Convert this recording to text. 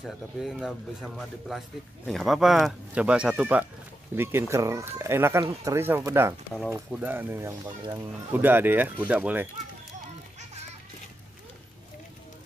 Ya, tapi nggak bisa muat di plastik. Nggak apa-apa. Coba satu Pak. Bikin enakan keris sama pedang. Kalau kuda nih yang kuda ada ya, kuda boleh.